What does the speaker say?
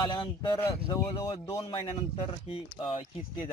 आल्यानंतर जवळजवळ 2 महिन्यानंतर ही स्टेज.